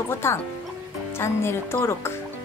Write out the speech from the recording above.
ボタン、チャンネル登録。